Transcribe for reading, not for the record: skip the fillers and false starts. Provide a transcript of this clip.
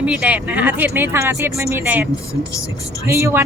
มีแดดนะคะอาทิตย์นี้ทางอาทิตย์ไม่มีแดด มีอยู่วัน